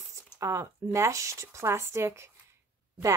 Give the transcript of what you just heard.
meshed plastic bag.